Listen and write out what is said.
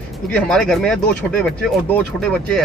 क्योंकि हमारे घर में है दो छोटे बच्चे और दो छोटे बच्चे।